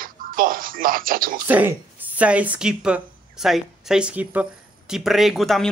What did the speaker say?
Oh, mazza tu. Sì, 6 skip. 6, 6 skip. Ti prego, dammi.